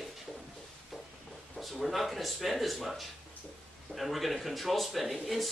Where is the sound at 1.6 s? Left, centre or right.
Centre.